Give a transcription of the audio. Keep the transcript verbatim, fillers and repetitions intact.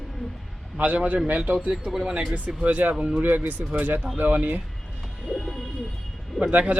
মাঝে মাঝে মেলটা অতিরিক্ত পরিমাণ অ্যাগ্রেসিভ হয়ে যায় এবং নুরিও অ্যাগ্রেসিভ হয়ে যায় তা দেওয়া নিয়ে। বাট দেখা।